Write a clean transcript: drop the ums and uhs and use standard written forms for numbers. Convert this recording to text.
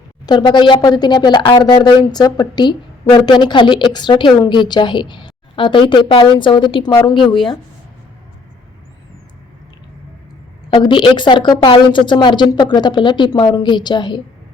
तर बघा, या पद्धतीने आपल्याला अर्धा अर्धा इंच पट्टी वरती आणि खाली एक्स्ट्रा ठेवून घ्यायची आहे. आता इथे 0.25 इंचावरती टीप मारून घेऊया. अगदी एकसारखं 0.25 इंचाचं मार्जिन पकडत आपल्याला टीप मारून घ्यायची आहे.